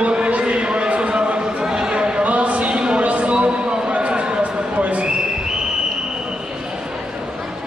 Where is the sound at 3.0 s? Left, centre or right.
Right.